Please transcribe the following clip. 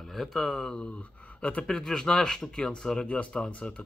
Это передвижная штукенция, радиостанция.